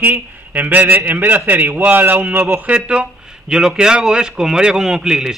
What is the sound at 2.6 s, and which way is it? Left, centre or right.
A man's voice, centre.